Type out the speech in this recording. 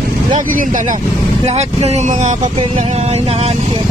Lagi yung dala. Lahat na yung mga papel na hinahanap nyo.